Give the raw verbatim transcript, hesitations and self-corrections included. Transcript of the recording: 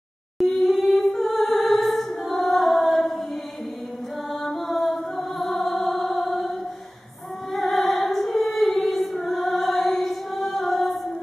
First the kingdom of God and his righteousness.